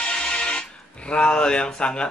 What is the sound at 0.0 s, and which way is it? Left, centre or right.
Speech, left.